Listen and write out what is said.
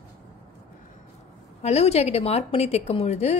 அளவு ஜாக்கெட்டை மார்க் பண்ணி தைக்கும் பொழுது